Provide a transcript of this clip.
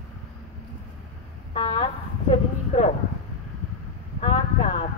A. Přední krok. AK.